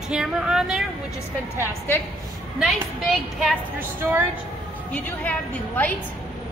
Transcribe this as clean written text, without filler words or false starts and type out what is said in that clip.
Camera on there, which is fantastic. Nice big passenger storage. You do have the light.